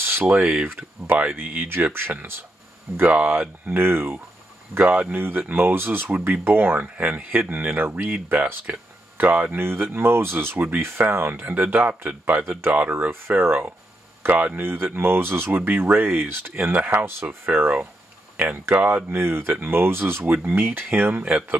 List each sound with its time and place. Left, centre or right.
0.0 s a sound: right
0.4 s speech: centre
1.0 s speech: right
3.0 s speech: right
4.7 s speech: right
6.8 s speech: right
14.6 s speech: right
16.7 s speech: right